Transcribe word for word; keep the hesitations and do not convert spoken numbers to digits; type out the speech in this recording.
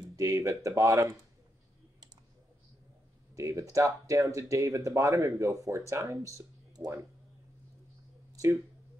Dave at the bottom. Dave at the top, down to Dave at the bottom. Here we go four times. One, two,